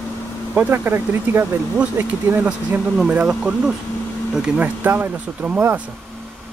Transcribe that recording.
Otras características del bus es que tiene los asientos numerados con luz, lo que no estaba en los otros Modasa.